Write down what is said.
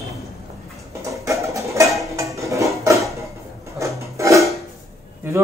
ಇದು.